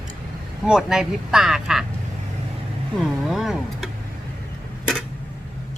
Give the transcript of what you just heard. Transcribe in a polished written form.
หมดในพริบตาค่ะ